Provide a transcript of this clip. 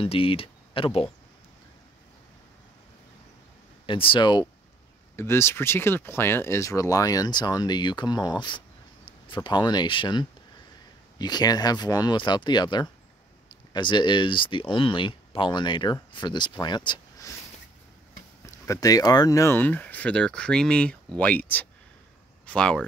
Indeed edible. And so this particular plant is reliant on the yucca moth for pollination. You can't have one without the other, as it is the only pollinator for this plant. But they are known for their creamy white flowers.